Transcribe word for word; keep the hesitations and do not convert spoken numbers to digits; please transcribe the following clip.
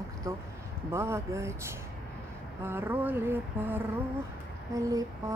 Кто богач. Пароли, пароли,.